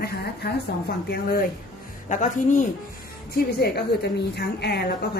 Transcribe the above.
นะคะ ทั้งสองฝั่งเตียงเลย แล้วก็ที่นี่ ที่พิเศษก็คือจะมีทั้งแอร์แล้วก็